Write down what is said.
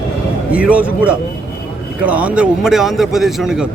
ఈరోజు కూడా ఇక్కడ ఉమ్మడి ఆంధ్రప్రదేశ్లోనే కాదు.